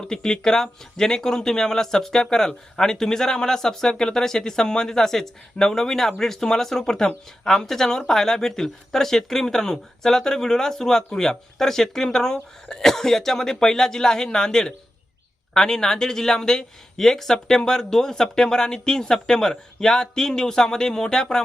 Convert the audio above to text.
Click करा, जेणेकरून तुम्ही आम्हाला सबस्क्राईब कराल आणि तुम्ही जर आम्हाला सबस्क्राईब केलं तर शेती संबंधित असेच नवनवीन अपडेट्स तुम्हाला सर्वप्रथम आमच्या चॅनलवर पाहायला भेटतील. तर शेतकरी मित्रांनो, चला तर व्हिडिओला सुरुवात करूया. तर शेतकरी मित्रांनो, याच्यामध्ये पहिला जिल्हा आहे नांदेड आणि नांदेड जिल्ह्यामध्ये 1 सप्टेंबर, 2 सप्टेंबर आणि 3 सप्टेंबर या 3 दिवसामध्ये मोठ्या प्रमाणात.